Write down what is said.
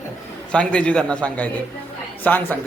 सांग तेजू, त्यांना सांग काय ते, सांग सांग.